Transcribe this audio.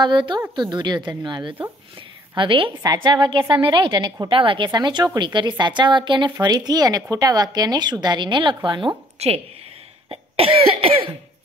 આવ્યો હતો? તો દુર્યોધનનો આવ્યો હતો. હવે સાચા વાક્ય સામે રાઈટ અને ખોટા વાક્ય સામે ચોકડી કરી સાચા વાક્યને ફરીથી અને ખોટા વાક્યને સુધારીને લખવાનું છે.